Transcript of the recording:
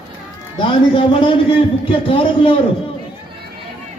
దానికి అవ్వడానికి ముఖ్య కారకులు ఎవరు?